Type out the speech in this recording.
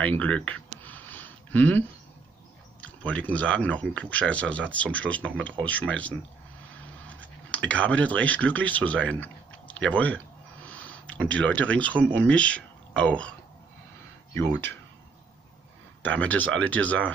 Mein Glück. Hm? Wollte ich denn sagen, noch einen Klugscheißersatz zum Schluss noch mit rausschmeißen. Ich habe das Recht, glücklich zu sein. Jawohl. Und die Leute ringsrum um mich auch. Gut. Damit ist alles gesagt.